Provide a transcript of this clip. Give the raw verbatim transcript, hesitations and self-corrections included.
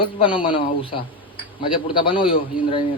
रोज बनव बनव उसा माझ्या पुरता बनव यो इंद्रायणी.